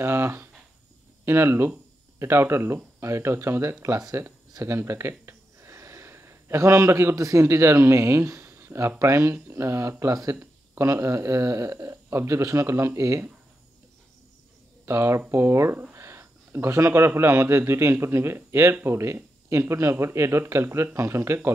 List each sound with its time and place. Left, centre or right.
0.0 s a man's voice: right
14.9 s a man's voice: right